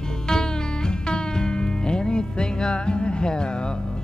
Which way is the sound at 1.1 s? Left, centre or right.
Left.